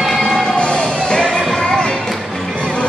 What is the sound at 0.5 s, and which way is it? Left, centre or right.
Music, left.